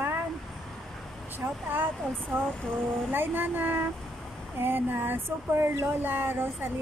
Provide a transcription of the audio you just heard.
Shout out also to Lainana and Super Lola Rosalie.